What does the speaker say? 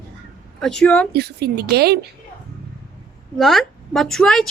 Açıyorum. Yusuf in the game. Lan Batshuayi.